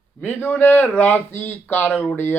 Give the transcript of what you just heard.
மிதுன ராசிக்காரர்களுடைய